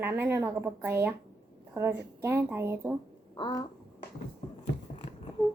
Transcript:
라면을 먹어볼 거예요. 덜어줄게, 다이에도. 어.